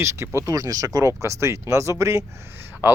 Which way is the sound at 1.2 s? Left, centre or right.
Right.